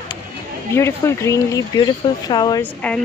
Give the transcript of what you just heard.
Beautiful greenery, beautiful flowers and